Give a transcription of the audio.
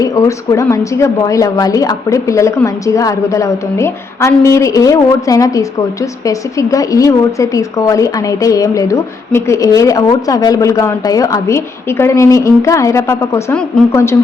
Oats కూడా మంచిగా boil అవ్వాలి, అప్పుడే పిల్లలకు మంచిగా అరుగుదల అవుతుంది. అండ్ మీరు ఏ ఓట్స్ అయినా తీసుకోవచ్చు, స్పెసిఫిక్గా ఈ ఓట్సే తీసుకోవాలి అని అయితే ఏం లేదు. మీకు ఏ ఓట్స్ అవైలబుల్గా ఉంటాయో అవి. ఇక్కడ నేను ఇంకా ఐరా పాప కోసం ఇంకొంచెం.